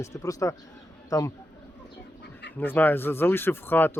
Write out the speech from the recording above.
Ти просто там, не знаю, залишив хату.